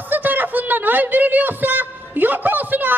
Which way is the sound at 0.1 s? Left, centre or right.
Right.